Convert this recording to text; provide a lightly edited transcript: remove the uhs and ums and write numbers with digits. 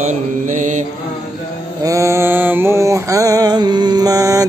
Muhammad.